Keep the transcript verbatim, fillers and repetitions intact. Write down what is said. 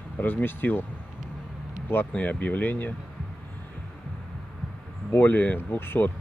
Разместил платные объявления. Более двухсот.